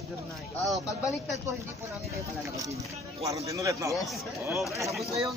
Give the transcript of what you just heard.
Oo, pagbaliktad po, hindi po namin kayo palalabasin. Quarantine ulit, no? Yes. Okay. Tapos na yung